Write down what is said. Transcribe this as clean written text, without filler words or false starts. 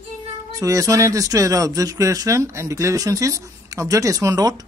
So S1 and S2 are object creation and declarations is object S1 dot.